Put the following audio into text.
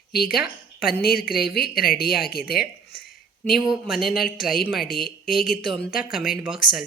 ಈಗ ಪನ್ನೀರ್ ಗ್ರೇವಿ ರೆಡಿಯಾಗಿದೆ. ನೀವು ಮನೆಯಲ್ಲಿ ಟ್ರೈ ಮಾಡಿ ಹೇಗಿತ್ತು ಅಂತ ಕಮೆಂಟ್ ಬಾಕ್ಸಲ್ಲಿ.